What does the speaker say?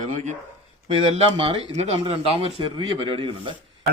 നോക്കി. അപ്പോൾ ഇതെല്ലാം മാറി. എന്നിട്ട് നമ്മുടെ രണ്ടാമതൊരു ചെറിയ പരിപാടികളുണ്ട്.